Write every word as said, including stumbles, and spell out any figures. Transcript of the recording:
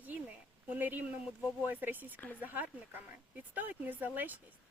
України у нерівному двобої з російськими загарбниками відстоюють незалежність.